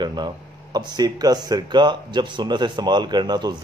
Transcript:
करना। अब सेब का सिरका जब सुन्नत इस्तेमाल करना तो।